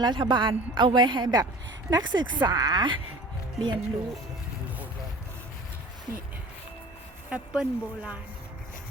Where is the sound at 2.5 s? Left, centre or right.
Right.